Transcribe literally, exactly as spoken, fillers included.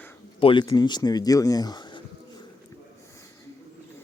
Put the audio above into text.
Поліклінічне відділення.